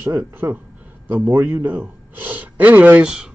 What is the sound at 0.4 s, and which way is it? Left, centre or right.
A man's voice, right.